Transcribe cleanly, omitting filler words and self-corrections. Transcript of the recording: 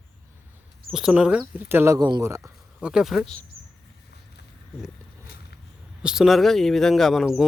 చూస్తున్నారుగా, ఇది తెల్ల గోంగూర. ఓకే ఫ్రెండ్స్, ఇది చూస్తున్నారుగా, ఈ విధంగా మనం.